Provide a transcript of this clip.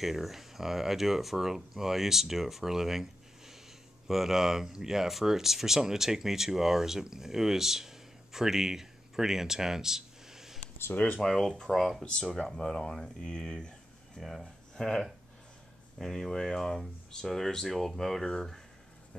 I do it for, well, I used to do it for a living. But yeah, for something to take me 2 hours, it was pretty intense. So there's my old prop. It's still got mud on it. Yeah. Anyway, so there's the old motor.